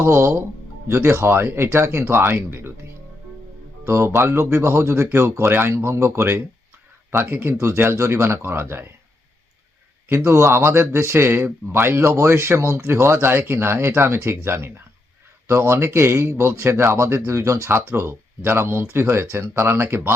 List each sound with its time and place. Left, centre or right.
0.0 s speech: right
3.8 s speech: right
7.5 s speech: right
10.2 s speech: right